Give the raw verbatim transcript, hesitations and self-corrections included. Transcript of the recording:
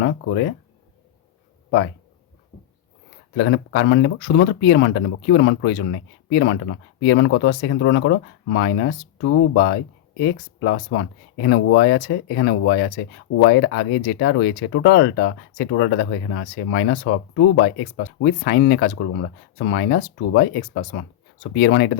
করে পাই। তাহলে এখানে কার মান নেব? শুধুমাত্র পি এর মানটা নেবো, কিউ এর মান প্রয়োজন নেই। পি এর মানটা নাও। পি এর মান কত আসছে এখানে তুলনা করো, minus two by x plus one. এখানে ওয়াই আছে, এখানে ওয়াই আছে, ওয়াইয়ের আগে যেটা রয়েছে টোটালটা, সেই টোটালটা দেখো এখানে আছে minus of two by x plus, with sign নিয়ে কাজ করবো আমরা। So minus two by x plus one. So P এর মান এটা।